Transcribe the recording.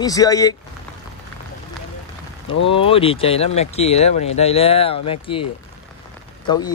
มีเสื้ออีก โอ้ย ดีใจนะแม็กกี้แล้ววันนี้ได้แล้วแม็กกี้ เก้าอี้